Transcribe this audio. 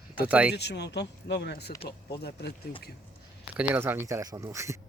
Tutaj. A kto będzie trzymał to? Dobra, ja sobie to podeprę tyłkiem. Tylko nie rozwal mi telefonu.